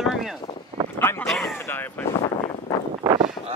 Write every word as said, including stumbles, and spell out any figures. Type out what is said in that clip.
I'm going to die of hypothermia.